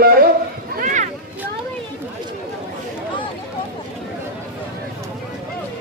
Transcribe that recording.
ఉన్నారు.